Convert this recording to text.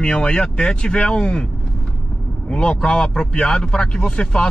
Caminhão aí até tiver um local apropriado para que você faça.